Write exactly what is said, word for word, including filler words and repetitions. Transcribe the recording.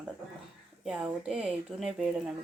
ಮಾಡೋದು. ಯಾವುದೇ ಇದನ್ನೇ ಬೇಡ ನಮಗೆ.